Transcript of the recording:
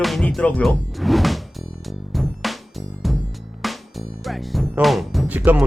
인이 있더라고요. 형, 집값.